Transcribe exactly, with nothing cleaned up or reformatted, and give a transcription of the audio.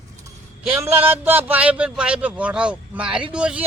કેમલા ના તો આ પાઇપે પાઇપે ભોઠાવ મારી ડોશી.